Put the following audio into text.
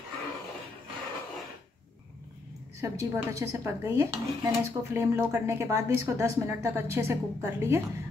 सब्जी बहुत अच्छे से पक गई है। मैंने इसको फ्लेम लो करने के बाद भी इसको 10 मिनट तक अच्छे से कुक कर ली है।